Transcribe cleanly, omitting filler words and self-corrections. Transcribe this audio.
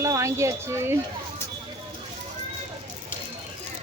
எல்லாம் வாங்கியாச்சு.